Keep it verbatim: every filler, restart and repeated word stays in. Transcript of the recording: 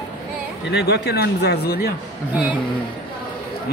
É. Ele é igual aquele ônibus azul ali, ó. É.